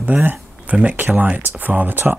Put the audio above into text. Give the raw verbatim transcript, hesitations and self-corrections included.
There, vermiculite for the top.